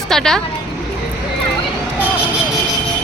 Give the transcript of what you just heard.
রাস্তাটা।